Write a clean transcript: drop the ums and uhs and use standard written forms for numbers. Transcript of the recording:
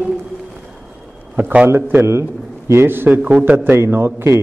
அக்காலத்தில் இயேசு கூட்டத்தை நோக்கி.